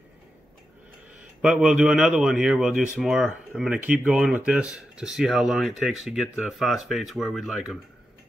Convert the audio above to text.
But we'll do another one here. We'll do some more. I'm going to keep going with this to see how long it takes to get the phosphates where we'd like them.